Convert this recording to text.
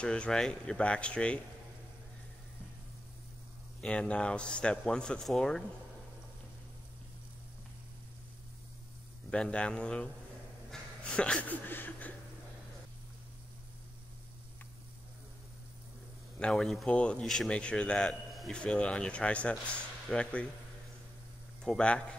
Is right, your back straight. And now step one foot forward. Bend down a little. Now when you pull, you should make sure that you feel it on your triceps directly. Pull back.